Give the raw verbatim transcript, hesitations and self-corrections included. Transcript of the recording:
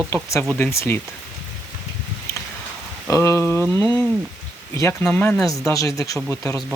Це в один сліт. Е, ну, як на мене, навіть якщо будете розбавляти.